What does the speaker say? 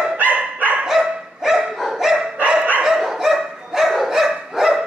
(no speech)